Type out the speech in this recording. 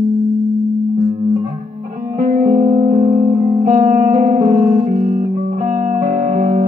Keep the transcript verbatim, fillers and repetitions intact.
(no speech)